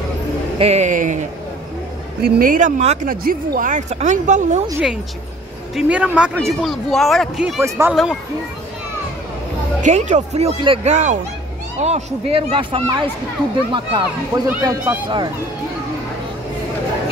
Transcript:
É, primeira máquina de voar. Ai, um balão, gente. Primeira máquina de voar, olha aqui, com esse balão aqui. Quente ou frio, que legal. Ó, chuveiro gasta mais que tudo dentro de uma casa. Depois eu ferro de passar.